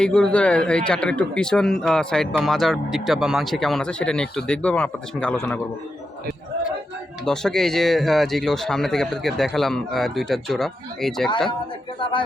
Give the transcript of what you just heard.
এই গরুদের এই চারটার একটু পিছন সাইড বা মাজার দিকটা বা মাংসে কেমন আছে সেটা নিয়ে একটু দেখবো এবং আপনাদের সঙ্গে আলোচনা করব। দর্শক, এই যে যেগুলো সামনে থেকে আপনাদেরকে দেখালাম দুইটা জোড়া, এই যে একটা।